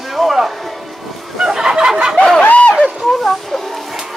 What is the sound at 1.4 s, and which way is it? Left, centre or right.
Fowl, centre.